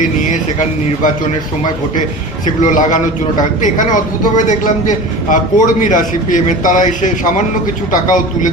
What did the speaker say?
নিয়ে সেখানে নির্বাচনের সময় ভোটে সেগুলো লাগানোর জন্য টাকা। তো এখানে অদ্ভুতভাবে দেখলাম যে কর্মীরা সিপিএমের তারা এসে সামান্য কিছু টাকাও তুলে।